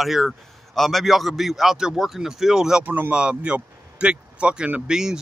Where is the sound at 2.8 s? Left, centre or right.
Right.